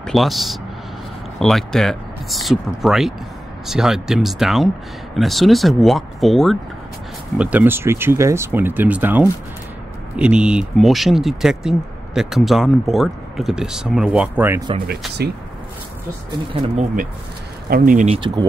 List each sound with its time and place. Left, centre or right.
0.0 s speech: centre
14.9 s speech: right
16.6 s speech: right